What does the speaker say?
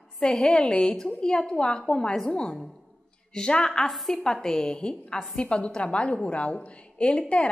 Ser reeleito e atuar por mais um ano. Já a CIPA-TR, a CIPA do Trabalho Rural, ele terá